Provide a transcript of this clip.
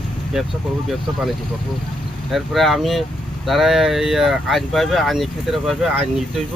ব্যবসা করবো, ব্যবসা বাণিজ্য করবো। এরপরে আমি তারা এই আইন পাইবে, আইনের ক্ষেত্রে পাইবে, আইন নিতে হইব।